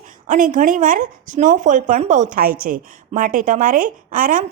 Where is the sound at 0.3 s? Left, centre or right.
Right.